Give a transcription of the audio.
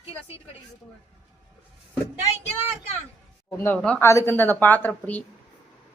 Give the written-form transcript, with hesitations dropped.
கீழே சீட் கடையில் இருக்குங்க. இங்கதான் இருக்கான். வரும். அதுக்கு இந்த பாத்திரம் ஃப்ரீ.